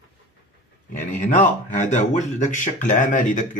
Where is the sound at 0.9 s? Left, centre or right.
Left.